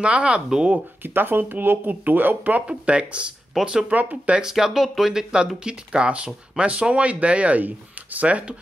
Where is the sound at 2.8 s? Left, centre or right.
Right.